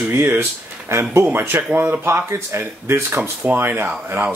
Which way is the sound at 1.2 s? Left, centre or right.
Right.